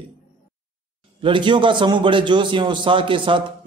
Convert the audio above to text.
लड़कियों का समूह बड़े जोश एवं उत्साह के साथ।